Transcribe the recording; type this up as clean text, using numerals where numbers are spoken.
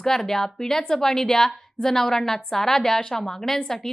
रोजगार द्या, पिण्याचं पाणी द्या, जनावरांना चारा द्या अशा मागण्यांसाठी.